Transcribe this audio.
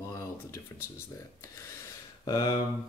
Mild differences there.